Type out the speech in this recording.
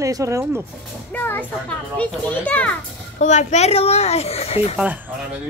Eso redondo. No, eso para piscina. Como el perro más. Sí, para.